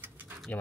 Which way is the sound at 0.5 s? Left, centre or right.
Left.